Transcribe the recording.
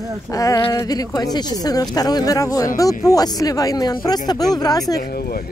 Великую Отечественную, Вторую мировую. Он был после войны, он просто был в разных.